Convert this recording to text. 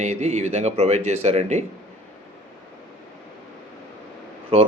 ఇది ఈ విధంగా ప్రొవైడ్ చేశారండి. ఫ్లోర్.